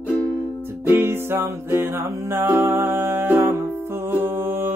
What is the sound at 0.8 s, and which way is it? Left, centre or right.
Music, right.